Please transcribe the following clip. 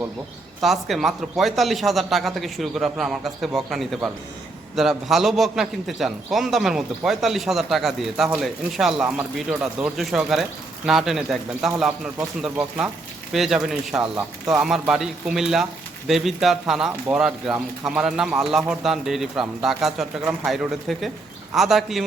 বলবো। তো আজকে মাত্র 45,000 টাকা থেকে শুরু করে আপনারা আমার কাছ থেকে বকনা নিতে পারবেন। যারা ভালো বকনা কিনতে চান কম দামের মধ্যে 45,000 টাকা দিয়ে, তাহলে ইনশাআল্লাহ আমার ভিডিওটা ধৈর্য সহকারে না টেনে দেখবেন, তাহলে আপনার পছন্দের বকনা পেয়ে যাবেন ইনশাআল্লাহ। তো আমার বাড়ি কুমিল্লা দেবিদ্বার থানা, বরাট গ্রাম, খামারের নাম আল্লাহর দান dairy farm, Dhaka Chittagong high রোডের থেকে আধা কিলোমিটার।